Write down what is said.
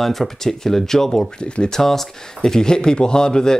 for a particular job or a particular task. If you hit people hard with it,